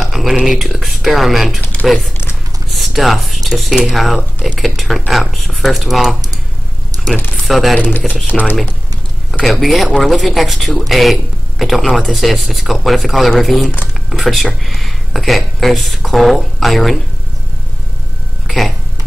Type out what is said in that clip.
I'm going to need to experiment with stuff to see how it could turn out. So first of all, I'm going to fill that in because it's annoying me. Okay, we're living next to a, I don't know what this is. It's called, what is it called? A ravine? I'm pretty sure. Okay, there's coal, iron. Okay.